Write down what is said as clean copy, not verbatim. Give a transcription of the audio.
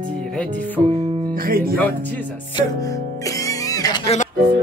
Ready for Ready. Lord Jesus.